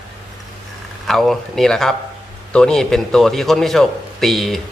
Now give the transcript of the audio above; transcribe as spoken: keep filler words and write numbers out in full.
เอานี่แหละครับ ตัวนี้เป็นตัวที่คนไม่โชคตี